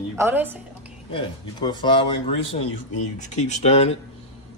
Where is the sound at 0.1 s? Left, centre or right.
Centre.